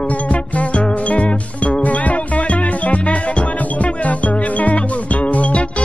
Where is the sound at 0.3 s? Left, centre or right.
Left.